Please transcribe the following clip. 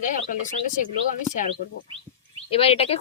যায় আপনাদের সঙ্গে সেগুলোও আমি শেয়ার করব। এবার এটাকে।